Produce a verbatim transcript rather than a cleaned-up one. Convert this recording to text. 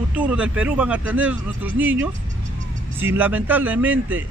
Futuro del Perú van a tener nuestros niños si lamentablemente.